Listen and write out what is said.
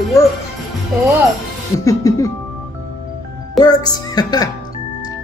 Work. Oh. Works.